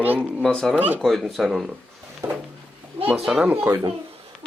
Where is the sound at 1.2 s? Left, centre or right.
Centre.